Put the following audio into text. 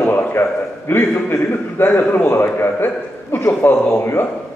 Olarak gelse, Greenfield dediğimiz türden yatırım olarak gelse bu çok fazla olmuyor.